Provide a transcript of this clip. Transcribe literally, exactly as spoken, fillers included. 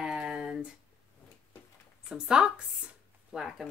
And some socks, black and